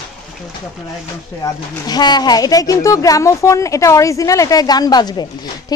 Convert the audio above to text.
হ্যাঁ হ্যাঁ, এটাই কিন্তু গ্রামোফোন, এটা অরিজিনাল, এটা গান বাজবে, ঠিক।